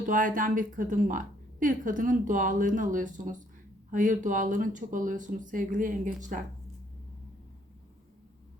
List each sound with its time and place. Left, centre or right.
0.1 s a woman's voice: right